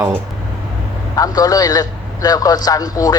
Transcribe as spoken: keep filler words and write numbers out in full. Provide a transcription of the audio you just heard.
สามตัวเลยแล้วแล้วก็สั่งปู